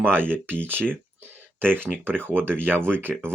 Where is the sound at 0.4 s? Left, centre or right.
Right.